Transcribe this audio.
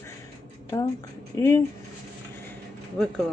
Так, і викладаю.